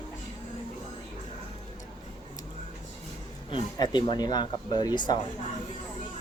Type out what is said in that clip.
ไอติมวานิลากับเบอร์รี่ซอส